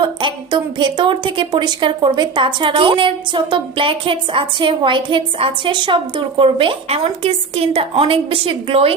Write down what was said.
একদম ভেতর থেকে পরিষ্কার করবে। তাছাড়াও স্কিনের যত ব্ল্যাক হেডস আছে, হোয়াইট হেডস আছে, সব দূর করবে। এমনকি স্কিনটা অনেক বেশি গ্লোয়িং।